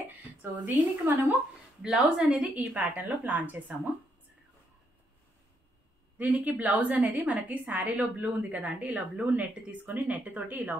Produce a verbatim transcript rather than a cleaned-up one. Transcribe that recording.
So దీనికి మనము blouse అనేది ఈ ప్యాటర్న్లో ప్లాన్ చేసాము. దీనికి బ్లౌజ్ అనేది మనకి శారీలో బ్లూ ఉంది కదండి, ఇలా బ్లూ నెట్ తీసుకొని నెట్ తోటి ఇలా.